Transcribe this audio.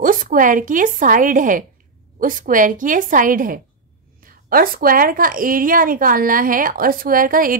उस स्क्वायर की ये साइड है, उस स्क्वायर की ये साइड है और स्क्वायर का एरिया निकालना है। और स्क्वायर का